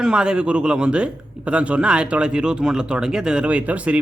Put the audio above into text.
மாதேவி குருகுலம் வந்து இப்போ தான் சொன்னேன், 1923 தொடங்கி அதை நிர்வகித்தவர் ஸ்ரீ.